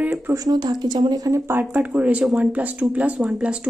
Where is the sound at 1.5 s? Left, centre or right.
Right.